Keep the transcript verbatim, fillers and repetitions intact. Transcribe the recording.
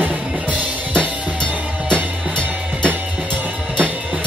(no speech)